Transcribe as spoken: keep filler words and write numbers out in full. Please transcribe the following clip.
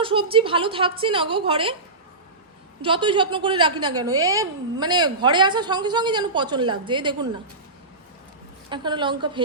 সবজি ভালো থাকছে না গো ঘরে, যতই যত্ন করে রাখি না কেন, এ মানে ঘরে আসার সঙ্গে সঙ্গে যেন পচন লাগছে। এই দেখুন না, এখনো লঙ্কা।